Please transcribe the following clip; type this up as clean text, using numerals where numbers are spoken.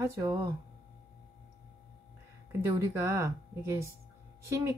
하죠. 근데 우리가 이게 힘이